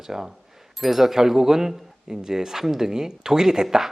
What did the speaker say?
거죠. 그래서 결국은 이제 3등이 독일이 됐다.